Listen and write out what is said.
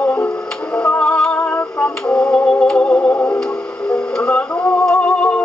Far from home, the Lord.